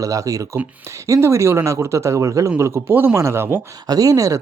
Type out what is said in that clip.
இருக்கும். இந்த வீடியோவில் நான் கொடுத்த தகவல்கள் உங்களுக்கு போதுமானதாகவும் அதே நேரத்தில்.